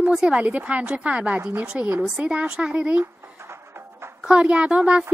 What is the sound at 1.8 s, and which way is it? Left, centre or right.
Speech, right.